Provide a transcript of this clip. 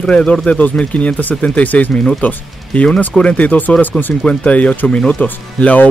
Alrededor de 2.576 minutos y unas 42 horas con 58 minutos. La